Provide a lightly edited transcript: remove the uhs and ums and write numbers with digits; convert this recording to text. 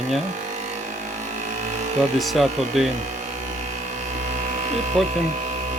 51. І потім.